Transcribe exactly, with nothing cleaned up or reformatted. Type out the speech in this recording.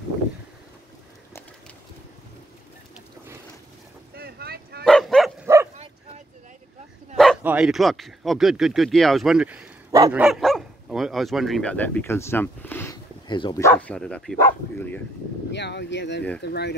So high tide, high tide's at eight o'clock tonight. Oh, eight o'clock. Oh, good, good, good. Yeah, I was wondering, wondering, I was wondering about that because um, it has obviously flooded up here earlier. Yeah, oh yeah, the, Yeah. the road.